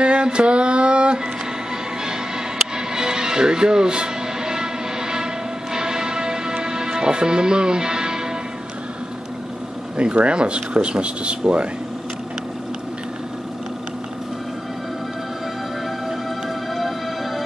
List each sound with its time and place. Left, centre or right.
0.0 s a sound: right
2.9 s music: centre
9.9 s speech: right